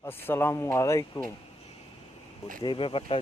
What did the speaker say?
আসসালামু আলাইকুম। যে ব্যাপারটা।